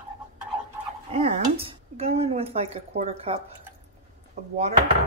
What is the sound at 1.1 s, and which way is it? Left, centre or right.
Speech, centre.